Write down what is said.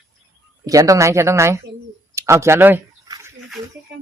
เขียนตรงไหน เขียนตรงไหน เอาเขียนเลย